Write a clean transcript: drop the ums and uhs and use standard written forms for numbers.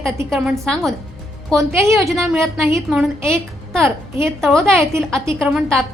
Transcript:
अतिक्रमण सांगून कोणत्याही योजना मिळत नाहीत, म्हणून एक तर हे तळोदा येथील अतिक्रमण.